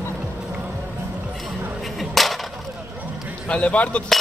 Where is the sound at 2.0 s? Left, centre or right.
Centre.